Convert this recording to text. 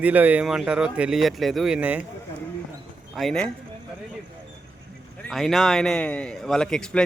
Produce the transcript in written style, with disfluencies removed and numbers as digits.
హిందీలో ఏమంటారో తెలియట్లేదు. ఆయనే అయినా ఆయనే వాళ్ళకి ఎక్స్ప్లెయిన్.